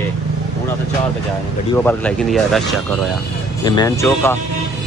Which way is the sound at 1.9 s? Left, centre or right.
Centre.